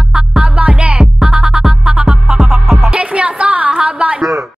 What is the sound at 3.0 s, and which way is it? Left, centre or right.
Music, right.